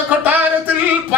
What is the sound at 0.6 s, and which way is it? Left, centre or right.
Female singing, right.